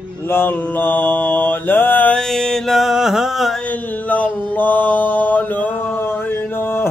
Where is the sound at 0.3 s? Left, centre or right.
Centre.